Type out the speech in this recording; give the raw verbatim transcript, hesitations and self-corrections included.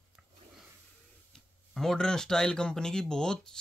Modern style company की बहुत।